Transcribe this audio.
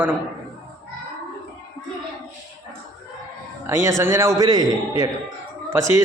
અહીંયા સંજના ઊભી રહી એક, પછી.